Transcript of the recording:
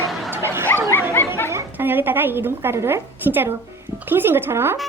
저는 여기다가 이 눈곱가루를 진짜로 빙수인 것처럼.